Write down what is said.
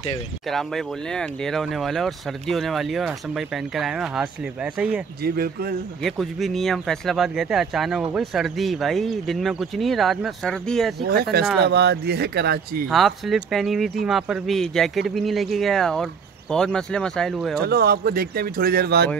इकराम भाई बोल रहे हैं अंधेरा होने वाला है और सर्दी होने वाली है, और हसन भाई पहन कर आए हैं हाफ स्लीव, ऐसा ही है? जी बिल्कुल। ये कुछ भी नहीं है, हम फैसलाबाद गए थे, अचानक हो गई सर्दी भाई, दिन में कुछ नहीं, रात में सर्दी ऐसी खतरनाक। फैसलाबाद, ये है कराची। हाफ स्लीव पहनी हुई थी वहाँ पर भी, जैकेट भी नहीं लेके गया और बहुत मसले मसाइल हुए। चलो आपको देखते हैं अभी थोड़ी देर बाद।